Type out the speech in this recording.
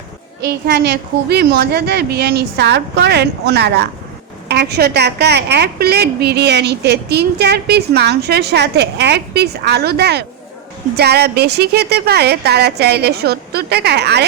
এইখানে খুবই মজাদার বিরিয়ানি সার্ভ করেন ওনারা। 100 টাকায় এক প্লেট বিরিয়ানিতে 3-4 পিস মাংসের সাথে এক পিস আলু দেয়। যারা বেশি খেতে পারে তারা চাইলে 70 টাকায় আরেক।